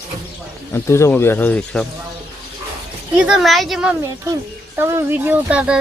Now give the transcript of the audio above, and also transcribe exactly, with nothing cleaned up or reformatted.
અને તું શું બેઠો રિક્ષા? એ તો નાઈ જેમાં મેકી તમે વિડીયો ઉતારતા.